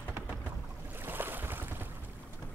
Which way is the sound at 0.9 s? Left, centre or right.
Right.